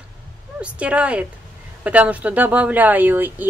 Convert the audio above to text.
Ну, стирает, потому что добавляю и